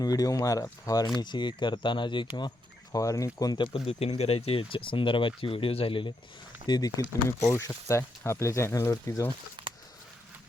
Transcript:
Video फवारणीची करतानाचे किंवा फवारणी कोणत्या पद्धतीने करायची याच्या संदर्भाची व्हिडिओ झालेले, ते देखील तुम्ही पाहू शकताय आपल्या चॅनलवरती जाऊन.